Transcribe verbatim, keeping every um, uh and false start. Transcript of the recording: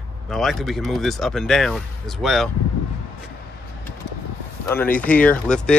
And I like that we can move this up and down as well. Underneath here, lift this.